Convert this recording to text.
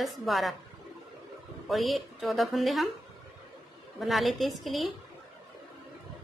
10, 12 और ये 14 फंदे हम बना लेते हैं इसके लिए।